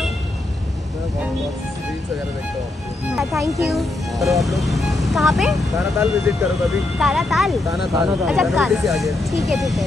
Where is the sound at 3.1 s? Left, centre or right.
Centre.